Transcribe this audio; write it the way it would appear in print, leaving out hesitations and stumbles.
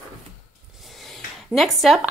Next up,